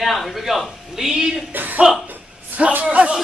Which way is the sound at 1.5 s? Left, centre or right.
Right.